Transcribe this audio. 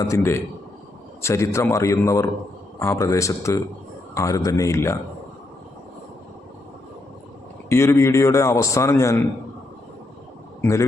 ത്തിന്റെ ചരിത്രം അറിയുന്നവർ ആ പ്രദേശത്ത് ആരും തന്നെയില്ല. ഈ ഒരു വീഡിയോയുടെ അവസാനം ഞാൻ നിലവിൽ.